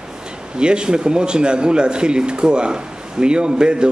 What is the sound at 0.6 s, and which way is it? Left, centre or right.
A man's voice, right.